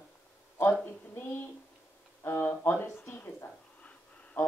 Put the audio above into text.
और इतनी ऑनेस्टी के साथ।